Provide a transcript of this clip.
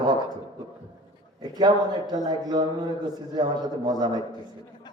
ভক্ত। কেমন একটা লাগলো, আমি মনে করছি যে আমার সাথে মজা মারতেছে।